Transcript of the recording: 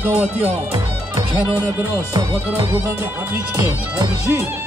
Dawetiya Kenanê bira, ser xatira govendê hemîçkê. Her bijî.